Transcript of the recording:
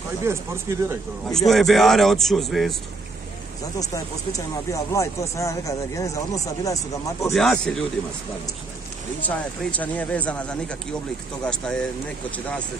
Pa i bio je sportski direktor. A što je Beara otišao u Zvezdu? Zato što je po Splićanima bio Vlaj, to sam ja rekao da je geneza odnosa, bila su ga Matoša. Objasni ljudima stvarno šta je. Priča nije vezana za nikakvi oblik toga šta je neko će danas.